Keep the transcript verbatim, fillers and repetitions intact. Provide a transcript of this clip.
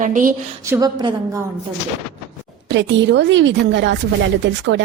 శుభప్రదంగా ఉంటుంది. ప్రతిరోజు ఈ విధంగా రాశి ఫలాలు తెలుసుకోవడానికి.